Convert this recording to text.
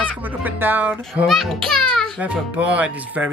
Coming up and down. Oh, clever boy. And he's very